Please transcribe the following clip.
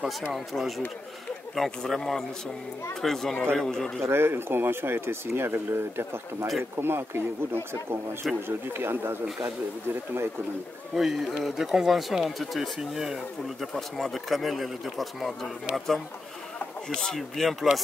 Patients en 3 jours. Donc vraiment, nous sommes très honorés aujourd'hui. Par ailleurs, une convention a été signée avec le département. Et comment accueillez-vous donc cette convention aujourd'hui qui entre dans un cadre directement économique? Oui, des conventions ont été signées pour le département de Kanel et le département de Matam. Je suis bien placé.